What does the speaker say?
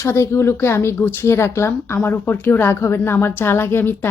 সদাইগুলোকে আমি গুছিয়ে রাখলাম। আমার উপর কেউ রাগ হবেন না, আমার যা লাগে আমি।